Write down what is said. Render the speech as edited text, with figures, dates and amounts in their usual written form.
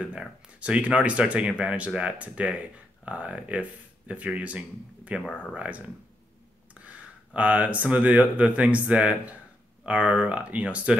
In there. So you can already start taking advantage of that today if you're using VMware Horizon. Some of the things that are stood